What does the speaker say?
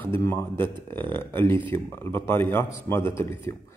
مادة الليثيوم، البطاريات مادة الليثيوم.